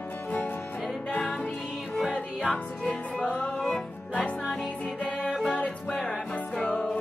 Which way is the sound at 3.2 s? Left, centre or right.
Left.